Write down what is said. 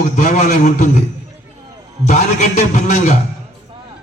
ఒక దేవాలయం ఉంటుంది. దానికంటే భిన్నంగా.